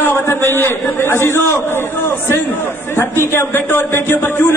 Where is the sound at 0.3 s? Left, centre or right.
Left.